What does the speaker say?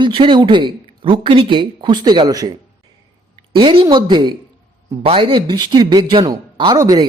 ছেড়ে উঠে রুক্মিণীকে খুঁজতে গেল সে। এরই মধ্যে বাইরে বৃষ্টির বেগ যেন আরও বেড়ে।